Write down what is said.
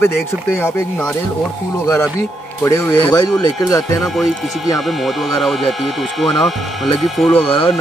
पे देख सकते हैं यहाँ पे एक नारियल और फूल वगैरह भी पड़े हुए हैं। तो गाइस वो लेकर जाते हैं ना, कोई किसी की यहाँ पे मौत वगैरह हो जाती है तो उसको है ना मतलब कि फूल वगैरह।